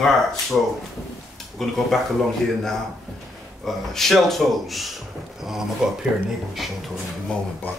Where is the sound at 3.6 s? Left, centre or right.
Centre.